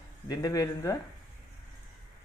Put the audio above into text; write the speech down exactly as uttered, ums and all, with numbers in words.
ഇതിന്റെ പേരെന്താ?